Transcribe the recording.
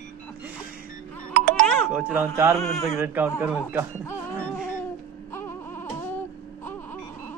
सोच रहा हूँ 4 मिनट तक रेड काउंट करूँ इसका।